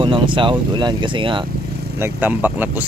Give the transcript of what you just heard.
Ng sahod ulan kasi nga nagtambak na po.